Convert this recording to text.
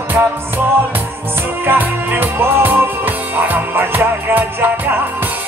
Кобзон, сука, любовь, Арама джага джага.